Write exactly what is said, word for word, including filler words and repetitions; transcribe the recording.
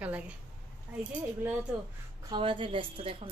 লাগে। এই যে এগুলো তো খাওয়াতে ব্যস্ত, দেখো না।